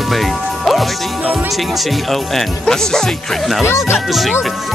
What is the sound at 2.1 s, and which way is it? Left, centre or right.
Speech, centre.